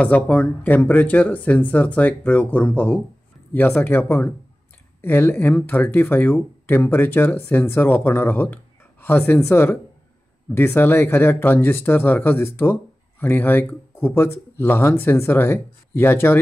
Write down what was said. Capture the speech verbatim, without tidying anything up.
आज आपण टेम्परेचर सेन्सरचा एक प्रयोग करून पाहू. यासाठी आपण L M thirty five temperature sensor वापरणार आहोत. हा सेन्सर दिसायला एखाद्या ट्रान्झिस्टरसारखाच दिसतो आणि हा एक खूपच लहान सेन्सर आहे. याच्यावर.